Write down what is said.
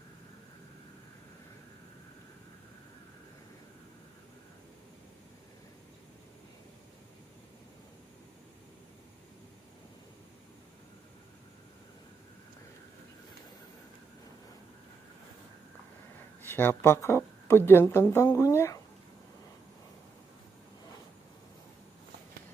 Siapakah pejantan tangguhnya?